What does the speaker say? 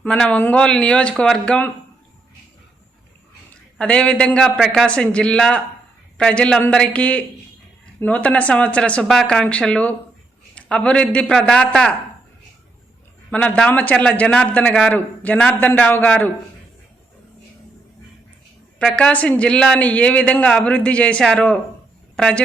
మన ఒంగోలు నియోజకవర్గం, అదేవిధంగా ప్రకాశం జిల్లా ప్రజలందరికీ నూతన సంవత్సర శుభాకాంక్షలు. అభివృద్ధి ప్రదాత మన దామచర్ల జనార్దన్ రావు గారు ప్రకాశం జిల్లాని ఏ విధంగా అభివృద్ధి చేశారో ప్రజలు.